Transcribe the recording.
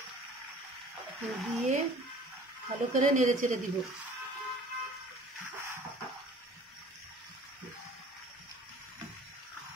এখন দিয়ে ভালো করে নেড়ে চেড়ে দিব।